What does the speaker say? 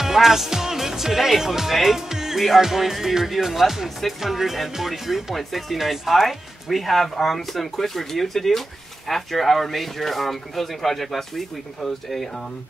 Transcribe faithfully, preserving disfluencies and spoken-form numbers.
Class today, Jose, we are going to be reviewing lesson six hundred forty-three point six nine pi. We have um, some quick review to do. After our major um, composing project last week, we composed a um,